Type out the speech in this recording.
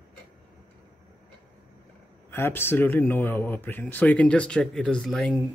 Absolutely no vibration. So you can just check it is lying